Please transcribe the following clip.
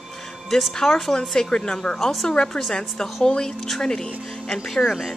This powerful and sacred number also represents the Holy Trinity and pyramid.